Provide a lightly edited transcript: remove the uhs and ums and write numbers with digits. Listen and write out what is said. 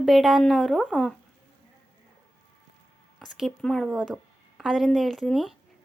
ಬೇಡ ಅನ್ನೋರು ಸ್ಕಿಪ್ ಮಾಡ್ಬೋದು. ಆದ್ದರಿಂದ ಹೇಳ್ತೀನಿ.